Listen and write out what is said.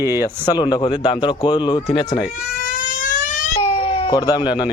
అస్సలు ఉండకుంది, దాంతో కోళ్ళు తినేచ్చినాయి. కొడదాంలే అన్న.